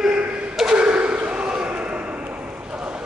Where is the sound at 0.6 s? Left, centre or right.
Right.